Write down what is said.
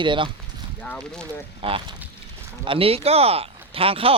เลยเนาะ ยาวไปนู่นเลย อ่ะ อันนี้ก็ทางเข้า